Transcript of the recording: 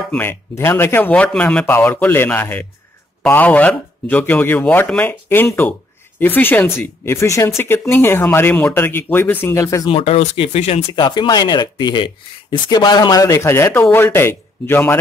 में, ध्यान रखें वॉट में हमें पावर को लेना है। पावर जो कि होगी वॉट में into efficiency. Efficiency कितनी है हमारी मोटर की, कोई भी single phase motor उसकी एफिशिएंसी काफी मायने रखती है। इसके बाद हमारा देखा जाए तो वोल्टेज, जो हमारे